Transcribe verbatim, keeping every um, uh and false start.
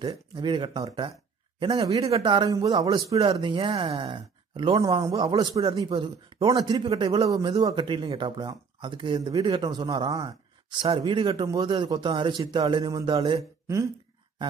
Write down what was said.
வீடு கட்டினவர்கிட்ட, என்னங்க வீடு கட்ட ஆரம்பிக்கும் போது அவ்வளோ ஸ்பீடாக இருந்தீங்க, லோன் வாங்கும்போது அவ்வளோ ஸ்பீடாக இருந்தீங்க, இப்போ லோனை திருப்பி கட்ட இவ்வளவு மெதுவாக கட்டுறீங்கன்னு கேட்டாப்லையாம். அதுக்கு இந்த வீடு கட்டவன் சொன்னாராம், சார் வீடு கட்டும்போது அது கொத்தனார் சித்தாள் நிமிந்தாள் ம்.